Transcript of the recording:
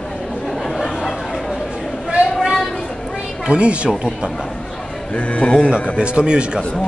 トニー賞を取ったんだ。この音楽がベストミュージカル。